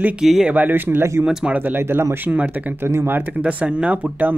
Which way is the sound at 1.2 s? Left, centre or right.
Centre.